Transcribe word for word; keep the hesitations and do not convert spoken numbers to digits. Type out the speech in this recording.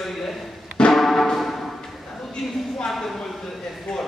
Dar nu din foarte mult efort.